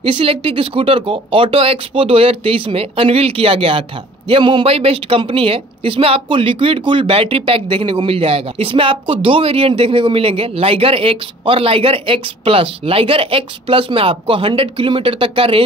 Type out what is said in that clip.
इस electric scooter को auto expo 2023 में अनवील किया गया था। यह मुंबई बेस्ड कंपनी है। इसमें आपको liquid cool battery pack देखने को मिल जाएगा। इसमें आपको दो वेरिएंट देखने को मिलेंगे, लाइगर एक्स और Liger X plus. Liger X plus में आपको 100 किलोमीटर तक का रेंज।